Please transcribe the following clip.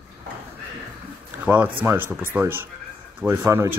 Hvala ti, Smajo, što postojiš. Tvoji fanovi će